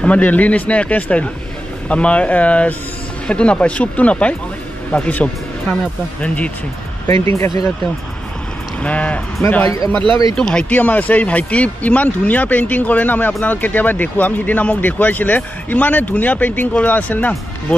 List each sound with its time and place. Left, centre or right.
0.0 s speech: left
7.1 s speech: left
8.8 s speech: left